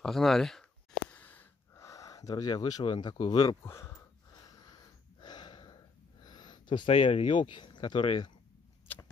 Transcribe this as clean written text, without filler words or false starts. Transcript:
Погнали. Друзья, вышел я на такую вырубку. Тут стояли елки, которые